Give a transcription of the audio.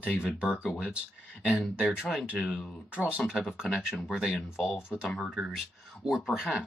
David Berkowitz, and they're trying to draw some type of connection. Were they involved with the murders, or perhaps